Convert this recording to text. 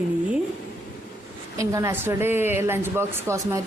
ఇంకా next day lunch box కోసం అయితే.